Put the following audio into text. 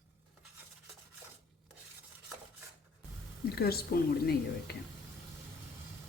ഇതിലേക്ക് ഒരു സ്പൂൺ കൂടി നെയ്യ് ഒഴിക്കാം.